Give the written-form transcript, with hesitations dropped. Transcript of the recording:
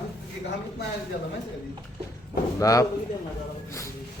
Gamit na yan, لا.